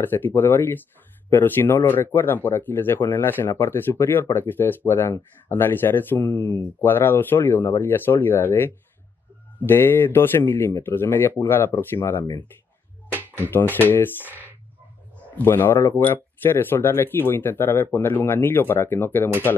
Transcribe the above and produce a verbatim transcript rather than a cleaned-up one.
Este tipo de varillas. Pero si no lo recuerdan, por aquí les dejo el enlace en la parte superior para que ustedes puedan analizar. Es un cuadrado sólido, una varilla sólida de, de doce milímetros, de media pulgada aproximadamente. Entonces, bueno, ahora lo que voy a hacer es soldarle aquí. Voy a intentar a ver ponerle un anillo para que no quede muy fácil.